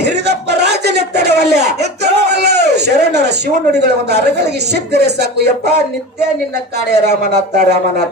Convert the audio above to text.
ಹಿರಿದಪ್ಪ ರಾಜನೆತ್ತಡವಲ್ಲ. ಶರಣರ ಶಿವನುಡಿಗಳ ಒಂದು ಅರಗಳಿಗೆ ಸಿಕ್ಕರೆ ಸಾಕು ಯಪ್ಪ, ನಿತ್ಯ ನಿನ್ನ ಕಾಣೆ ರಾಮನಾಥ ರಾಮನಾಥ.